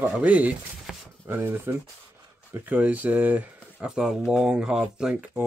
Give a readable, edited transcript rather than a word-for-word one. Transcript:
It away or anything, because after a long hard think